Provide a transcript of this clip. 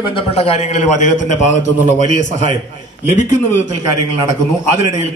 ബന്ധപ്പെട്ട കാര്യങ്ങളിലും അദ്ദേഹത്തിന്റെ ഭാഗത്തു നിന്നുള്ള വലിയ സഹായം ലഭിക്കുന്ന വിധത്തിൽ കാര്യങ്ങൾ നടക്കുന്നു. അതിനിടയിൽ.